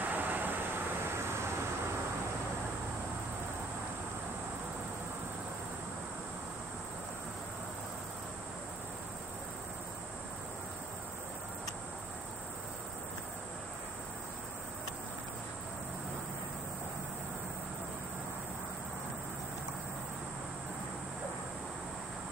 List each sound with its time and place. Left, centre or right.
0.0 s vehicle: right
1.1 s vehicle: right